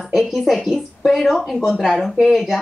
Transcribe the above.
XX, pero encontraron que ella